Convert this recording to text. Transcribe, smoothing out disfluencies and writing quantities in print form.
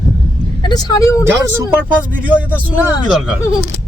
একটা শাড়ি। যার super fast video আছে তার স্লো কি দরকার?